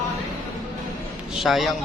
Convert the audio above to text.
Sayang.